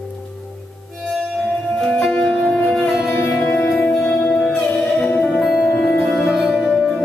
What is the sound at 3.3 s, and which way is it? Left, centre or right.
Music, centre.